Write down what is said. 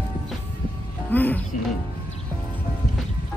うん。